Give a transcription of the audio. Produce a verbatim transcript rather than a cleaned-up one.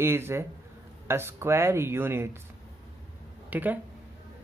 Is a square units, ठीक है।